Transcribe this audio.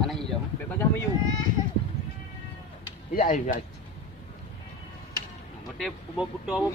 Hana hi dong. Bèk bagah miyueb. Iya, ayo, ayo. Watèe puto.